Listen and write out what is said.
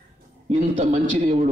ఇంత మంచి దేవుడు.